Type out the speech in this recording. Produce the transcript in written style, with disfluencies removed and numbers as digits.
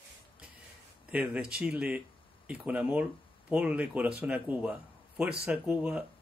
Desde Chile y con amor, ponle corazón a Cuba. Fuerza Cuba.